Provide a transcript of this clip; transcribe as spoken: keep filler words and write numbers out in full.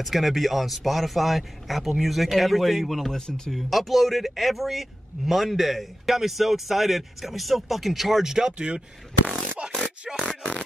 It's gonna be on Spotify, Apple Music, everything. Anywhere You wanna listen to. Uploaded every Monday. Got me so excited. It's got me so fucking charged up, dude. Fucking charged up.